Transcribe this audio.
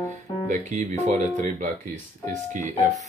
The key before the three black keys is key F.